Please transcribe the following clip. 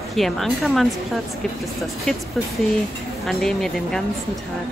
Hier im Ankermannsplatz gibt es das Kids Buffet, an dem ihr den ganzen Tag